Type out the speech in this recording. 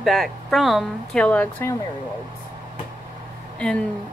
Back from Kellogg's Family Rewards. And